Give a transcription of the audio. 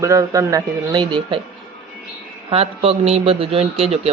Blur કરી નાખીશ એટલે નહીં દેખાય. હાથ પગ ને એ બધું જોઈને કહેજો કે.